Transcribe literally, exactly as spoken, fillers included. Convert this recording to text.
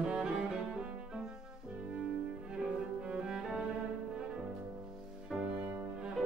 (no speech)